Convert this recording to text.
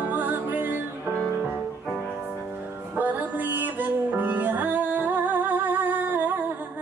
Wondering what I'm leaving behind.